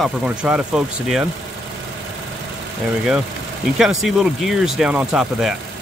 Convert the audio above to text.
We're going to try to focus it in. There we go. You can kind of see little gears down on top of that.